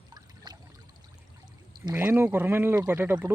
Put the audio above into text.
Main కొరమీనులు పట్టేటప్పుడు.